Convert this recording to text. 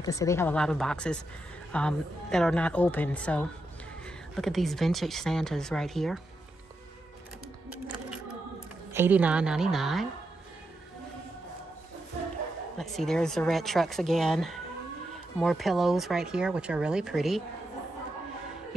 Can see they have a lot of boxes that are not open. So look at these vintage Santas right here. $89.99. Let's see, there's the red trucks again. More pillows right here, which are really pretty.